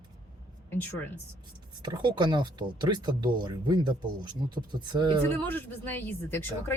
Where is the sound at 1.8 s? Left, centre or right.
Centre.